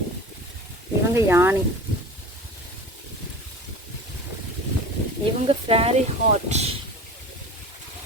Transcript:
இவங்க யானை. இவங்க ஃபேரி ஹாட்.